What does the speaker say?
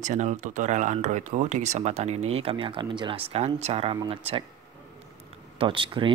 Channel tutorial Androidku. Di kesempatan ini kami akan menjelaskan cara mengecek touchscreen.